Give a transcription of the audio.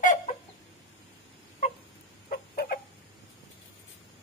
(no speech)